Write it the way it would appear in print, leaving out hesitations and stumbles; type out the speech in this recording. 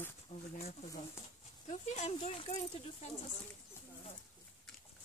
Over there for the. Goofy, I'm going to do fences.